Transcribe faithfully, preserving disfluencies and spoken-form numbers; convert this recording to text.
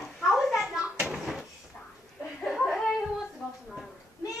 How is that not Frankenstein? Okay, who wants to go up to my room? Me.